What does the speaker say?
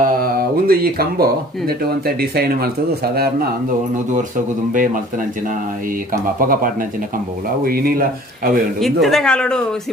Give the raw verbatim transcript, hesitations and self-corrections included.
ಒಂದು ಈ ಕಂಬ ಒಂದಿಟ್ಟು ಒಂತೆ ಡಿಸೈನ್ ಮಲ್ತದು ಸಾಧಾರಣ ಒಂದು ನೂದು ವರ್ಷಕ್ಕೂ ದುಂಬೆ ಮಲ್ತನಂಚಿನ ಈ ಕಂಬ, ಅಪಗ ಪಾಟ್ನಂಚಿನ ಕಂಬಗಳು ಅವು ಇನಿಲ ಅವೇ ಉಂಟು. ಇತ್ತದ ಕಾಲೋಡು.